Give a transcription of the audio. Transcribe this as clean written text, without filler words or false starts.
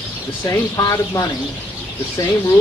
The same pot of money, the same